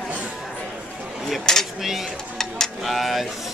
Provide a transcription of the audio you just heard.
He approached me. I